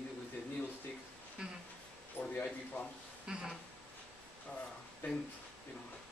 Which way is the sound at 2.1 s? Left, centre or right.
Left.